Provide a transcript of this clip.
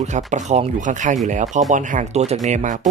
ครับประคองอยู่ข้างๆอยู่แล้ว พอบอลห่างตัวจากเนย์มาร์